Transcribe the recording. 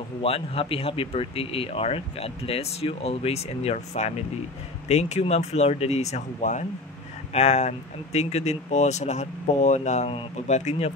Juan. Happy, happy birthday, AR. God bless you always and your family. Thank you, Ma'am Flor Delisa Juan. And thank you din po sa lahat po ng pagbati niyo.